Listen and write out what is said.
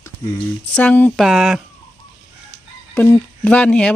สั่งปลา เพิ่นหว่านแห